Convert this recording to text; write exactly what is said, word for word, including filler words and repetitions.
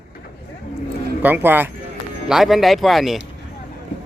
ของพ่อหลายปันไดพ่อนี่